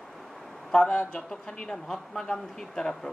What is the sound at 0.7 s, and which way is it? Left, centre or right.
Speech, centre.